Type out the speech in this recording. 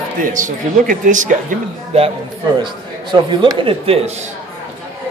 This. So if you look at this guy, give me that one first. So if you're looking at this,